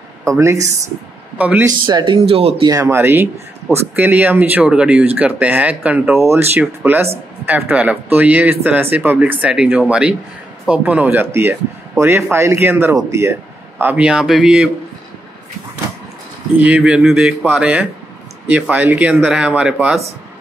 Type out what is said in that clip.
Publish setting जो होती है हमारी, उसके लिए हम शॉर्टकट यूज करते हैं Ctrl Shift plus F12। तो ये इस तरह से पब्लिक सेटिंग जो हमारी ओपन हो जाती है और ये फाइल के अंदर होती है। आप यहाँ पे भी ये मेन्यू देख पा रहे हैं, ये फाइल के अंदर है हमारे पास।